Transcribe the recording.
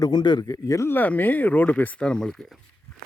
குண்டு இருக்குது. எல்லாமே ரோடு பேஸ் தான் நம்மளுக்கு.